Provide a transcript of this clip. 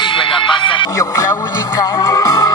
Yo claudicar.